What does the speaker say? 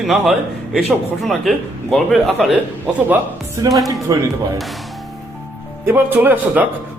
না হয় এইসব ঘটনাকে গল্পের আকারে অথবা সিনেম্যাটিক ধরে নিতে পারেন। এবার চলে আসা যাক।